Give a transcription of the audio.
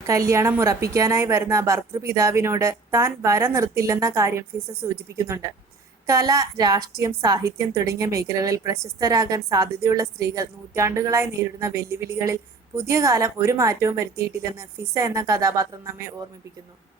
കല്യാണം ഉറപ്പിക്കാനായി വരുന്ന ഭർതൃപിതാവിനോട് താൻ വര നിർത്തില്ലെന്ന കാര്യം ഫിസ സൂചിപ്പിക്കുന്നുണ്ട്. കല, രാഷ്ട്രീയം, സാഹിത്യം തുടങ്ങിയ മേഖലകളിൽ പ്രശസ്തരാകാൻ സാധ്യതയുള്ള സ്ത്രീകൾ നൂറ്റാണ്ടുകളായി നേരിടുന്ന വെല്ലുവിളികളിൽ പുതിയ കാലം ഒരു മാറ്റവും വരുത്തിയിട്ടില്ലെന്ന് ഫിസ എന്ന കഥാപാത്രം നമ്മെ ഓർമ്മിപ്പിക്കുന്നു.